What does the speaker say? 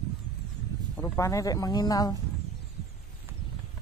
Rupane rek menginal.